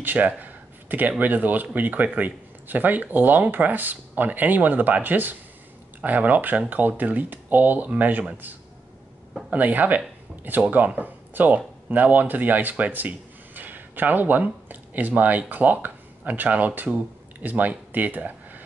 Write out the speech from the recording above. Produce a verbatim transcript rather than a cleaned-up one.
Feature to get rid of those really quickly. So if I long press on any one of the badges, I have an option called delete all measurements. And there you have it, it's all gone. So now on to the I squared C. Channel one is my clock and channel two is my data.